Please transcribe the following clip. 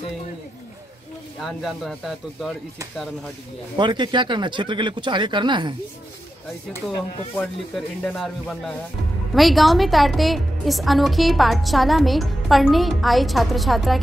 आन जान रहता है तो डर इसी कारण हट गया है। पढ़ के क्या करना है? क्षेत्र के लिए कुछ आगे करना है? ऐसे तो हमको पढ़ लिख कर इंडियन आर्मी बनना है। वहीं गांव में तैरते इस अनोखी पाठशाला में पढ़ने आए छात्र छात्रा।